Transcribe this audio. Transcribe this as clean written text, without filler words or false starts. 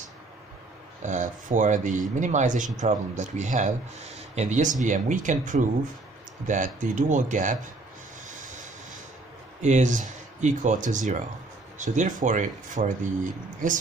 For the minimization problem that we have in the SVM, we can prove that the dual gap is equal to 0. So therefore, for the